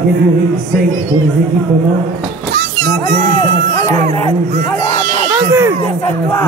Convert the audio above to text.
Du ring 5 pour les équipements. Margot Isaac, rouge.